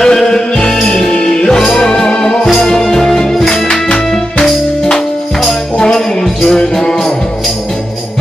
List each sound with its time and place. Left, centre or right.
0.0 s music: centre